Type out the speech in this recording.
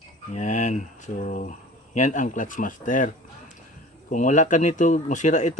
Yan. So, yan ang clutch master. Kung wala ka nito, masira ito.